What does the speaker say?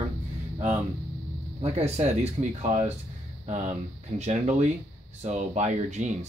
Like I said, these can be caused congenitally, so by your genes.